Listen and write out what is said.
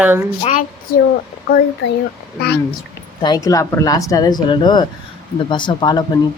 Thank you. கோழி பையன். Thank you. அப்புறம் லாஸ்ட்டாக தான் சொல்லணும். இந்த பஸ்ஸை ஃபாலோ பண்ணிட்டு.